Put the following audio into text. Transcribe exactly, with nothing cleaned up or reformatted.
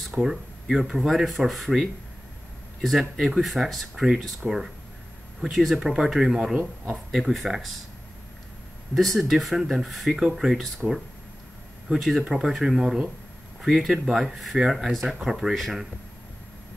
Score you are provided for free is an Equifax credit score, which is a proprietary model of Equifax. This is different than FICO credit score, which is a proprietary model created by Fair Isaac Corporation.